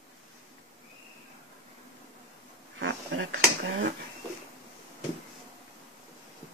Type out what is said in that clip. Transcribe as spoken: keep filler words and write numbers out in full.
好，我来看看。